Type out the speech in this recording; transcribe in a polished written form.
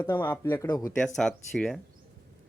प्रथम आपल्याकडं होत्या 7 शेळ्या.